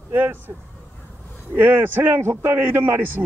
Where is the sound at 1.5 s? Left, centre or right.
Right.